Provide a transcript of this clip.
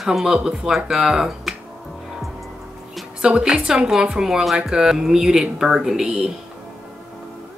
Come up with like a, so with these two I'm going for more like a muted burgundy.